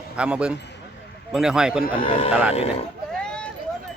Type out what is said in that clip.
พามาเบิ้ง เบิ้งในห้อยเพิ่นอันตลาดอยู่เนี่ย